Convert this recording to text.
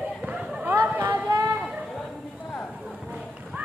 Oh, kade!